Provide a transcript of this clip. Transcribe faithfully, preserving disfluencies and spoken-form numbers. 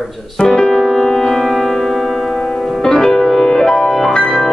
Oranges.